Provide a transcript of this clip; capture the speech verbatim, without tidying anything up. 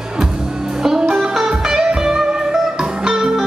(no speech)